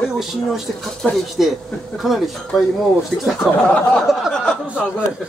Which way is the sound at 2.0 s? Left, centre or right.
Centre.